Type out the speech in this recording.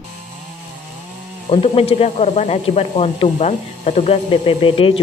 Untuk mencegah korban akibat pohon tumbang, petugas BPBD